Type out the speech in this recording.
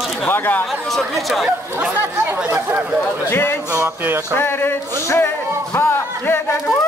Uwaga! Już odliczaj! 5, 4, 3, 2, 1.